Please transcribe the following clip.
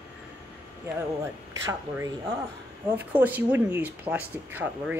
You know, all that cutlery. Oh, well, of course you wouldn't use plastic cutlery.